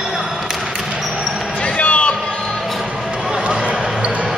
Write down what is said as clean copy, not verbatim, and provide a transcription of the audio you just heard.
10秒。